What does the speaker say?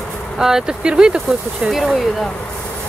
А это впервые такое случается? Впервые, да.